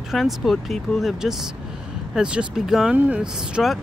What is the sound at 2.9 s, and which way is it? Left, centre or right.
Speech, centre.